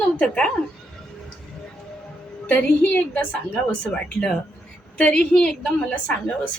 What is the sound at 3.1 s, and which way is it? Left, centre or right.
A woman's voice, centre.